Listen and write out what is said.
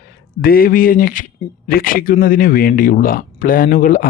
ദേവിയെ രക്ഷിക്കുന്നതിന് വേണ്ടിയുള്ള പ്ലാനുകൾ.